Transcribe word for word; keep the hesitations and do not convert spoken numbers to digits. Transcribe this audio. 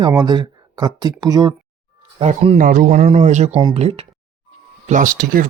আমাদের কার্তিক পুজোর এখন নাড়ু বানানো হয়েছে কমপ্লিট। প্লাস্টিকের।